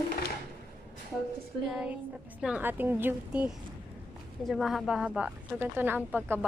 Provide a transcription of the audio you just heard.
Guys, tapos na ang ating duty. Medyo mahaba-haba. So, ganito na ang pagkaba.